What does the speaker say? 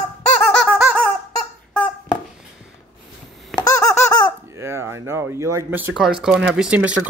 Yeah, I know. You like Mr. Carter's clone? Have you seen Mr.